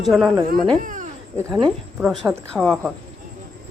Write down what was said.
ভোজনালয়, মানে এখানে প্রসাদ খাওয়া হয়।